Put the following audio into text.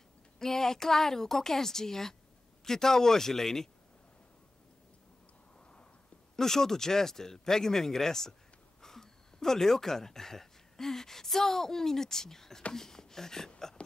É claro, qualquer dia. Que tal hoje, Lane? No show do Jester, pegue meu ingresso. Valeu, cara. Só um minutinho.